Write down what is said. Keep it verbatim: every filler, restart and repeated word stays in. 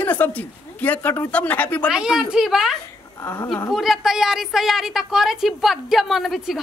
ना सब cheese cake कटबी तब ना हैप्पी बर्थडे। आइया ठीक बा, ई पूरे तैयारी सैयारी त करे छी, बर्थडे मनबै छी।